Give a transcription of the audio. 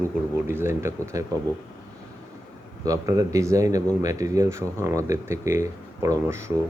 করব, ডিজাইনটা কোথায় পাবো। তো আপনারা ডিজাইন এবং ম্যাটেরিয়াল সহ আমাদের থেকে পরামর্শ।